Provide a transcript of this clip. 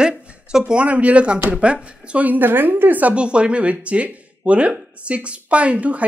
So போன வீடியோவில் காமிச்சிருப்பேன். ஸோ இந்த ரெண்டு சப்வூஃபருமே வச்சு ஒரு 6.2 ஹை.